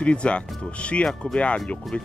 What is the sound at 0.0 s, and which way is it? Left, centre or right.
Speech, left.